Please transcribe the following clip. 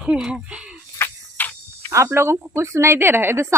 आप लोगों को कुछ सुनाई दे रहा है?